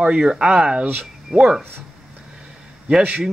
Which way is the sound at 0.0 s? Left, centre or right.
Right.